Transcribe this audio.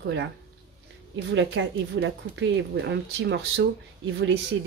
Et vous la coupez en petits morceaux et vous laissez.